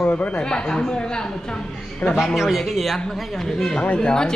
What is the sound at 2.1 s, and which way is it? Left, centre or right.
Speech, centre.